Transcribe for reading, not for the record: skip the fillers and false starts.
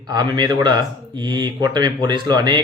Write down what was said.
ఆమె మీద కూడా ఈ కూటమి పోలీసులు అనేక